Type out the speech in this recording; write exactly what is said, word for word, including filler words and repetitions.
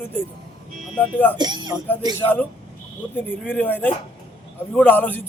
అన్నట్టుగా పక్క దేశాలు పూర్తి నిర్వీర్యమైనాయి. అవి కూడా ఆలోచించు.